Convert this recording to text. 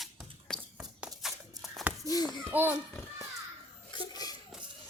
10.